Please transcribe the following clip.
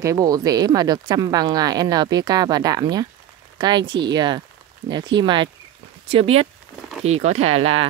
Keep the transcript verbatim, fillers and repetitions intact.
Cái bộ rễ mà được chăm bằng en pê ca và đạm nhé. Các anh chị khi mà chưa biết thì có thể là.